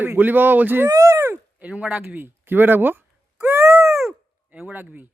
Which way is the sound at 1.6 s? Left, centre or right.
Centre.